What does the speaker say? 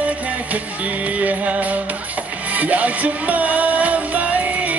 แค่คนเดียว อยากจะมาไหม